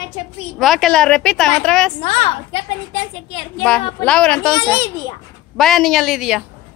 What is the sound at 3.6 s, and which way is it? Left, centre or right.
Speech, centre.